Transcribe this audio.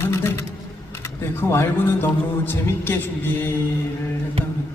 한데 네, 그거 말고는 너무 재밌게 준비를 했던.